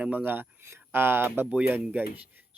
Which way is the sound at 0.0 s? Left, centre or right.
Right.